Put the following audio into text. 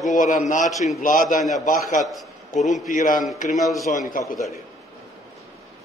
Neodgovoran način vladanja, bahat, korumpiran, kriminalizovan i tako dalje.